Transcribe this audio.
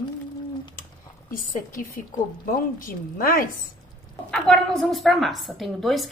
Isso aqui ficou bom demais. Agora nós vamos para a massa. Tenho 2